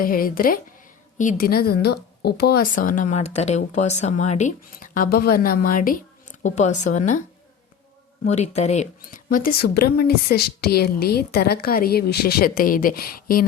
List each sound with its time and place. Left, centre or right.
0.0 s a woman's voice: left
8.2 s a woman's voice: left